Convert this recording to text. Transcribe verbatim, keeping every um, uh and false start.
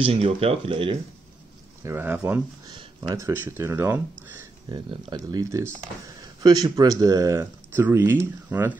Using your calculator, here I have one, right? First you turn it on, and then I delete this. First you press the three, right?